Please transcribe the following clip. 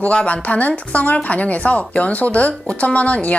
인구가 많다는 특성을 반영해서 연소득 5천만 원 이하.